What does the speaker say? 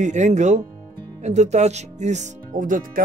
Angle, and the touch is of the